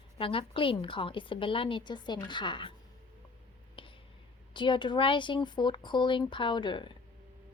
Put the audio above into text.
ระงับกลิ่นของ Isabella Nature Scent ค่ะ Deodorizing Foot Cooling Powder.